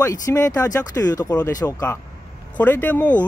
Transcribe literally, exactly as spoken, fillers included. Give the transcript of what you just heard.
はいちメーター弱というところでしょうか。これでもう。